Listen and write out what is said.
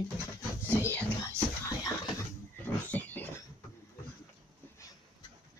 So yeah guys, I am soon.